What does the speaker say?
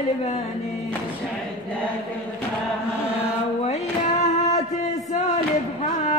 البني. وش عندك الخمر؟ وياها تسولف.